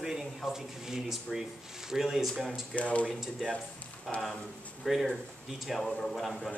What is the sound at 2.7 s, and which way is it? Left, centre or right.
Speech, left.